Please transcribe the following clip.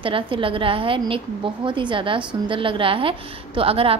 तरह से लग रहा है, नेक बहुत ही ज़्यादा सुंदर लग रहा है। तो अगर आप।